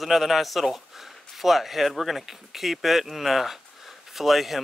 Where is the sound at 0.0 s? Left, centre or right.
Centre.